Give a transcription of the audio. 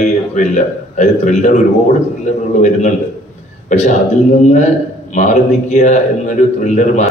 Thriller, അതായത് thriller, ഒരുപാട് ത്രില്ലറുകൾ വരുന്നുണ്ട്. പക്ഷെ അതിൽ നിന്ന് മാറി നിൽക്കുക എന്നൊരു ത്രില്ലർ.